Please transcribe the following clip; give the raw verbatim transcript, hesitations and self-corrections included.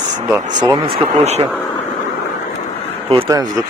Да, Солом'янська площа. Повертаємось до.